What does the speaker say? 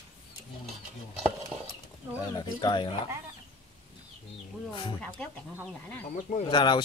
Đây là cái cây của nó. Ui, sao kéo cặn không vậy nè. Không sao đâu.